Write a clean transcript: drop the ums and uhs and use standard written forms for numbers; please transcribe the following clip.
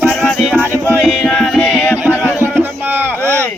Parvati వాలిపోయినాదే Parvathamma.